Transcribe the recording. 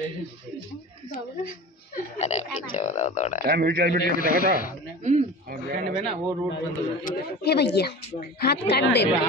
अरे पीछे बताओ थोड़ा। में ना वो रोड बंद हो जाता है। हे भैया, हाथ काट दे।